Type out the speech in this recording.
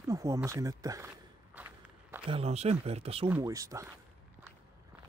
No huomasin, että täällä on sen verta sumuista.